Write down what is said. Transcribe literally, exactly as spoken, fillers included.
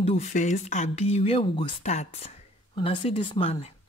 Do first, abi where we go start? Una see this man.